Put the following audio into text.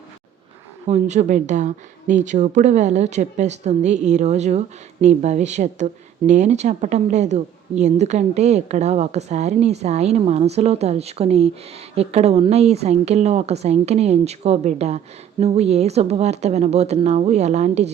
ఉంచు బిడ్డ. నీ చూపుడు వేలు చెప్పేస్తుంది ఈరోజు నీ భవిష్యత్తు. నేను చెప్పటం లేదు, ఎందుకంటే ఇక్కడ ఒకసారి నీ సాయిని మనసులో తలుచుకొని ఇక్కడ ఉన్న ఈ సంఖ్యల్లో ఒక సంఖ్యను ఎంచుకో బిడ్డ. నువ్వు ఏ శుభవార్త వినబోతున్నావు, ఎలాంటి